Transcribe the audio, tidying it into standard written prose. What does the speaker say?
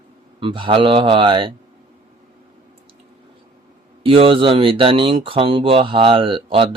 ভালো হয়। ইয়োজম ইদানিং খংব হাল।